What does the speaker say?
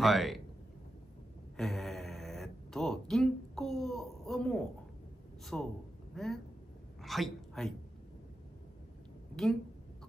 はい。銀行はもう、そうね。はい。はい。銀